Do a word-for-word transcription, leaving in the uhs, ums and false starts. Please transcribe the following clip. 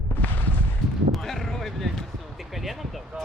Второй, блядь, пошел. Ты коленом дал?